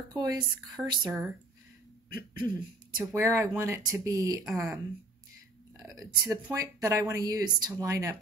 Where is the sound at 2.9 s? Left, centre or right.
Centre.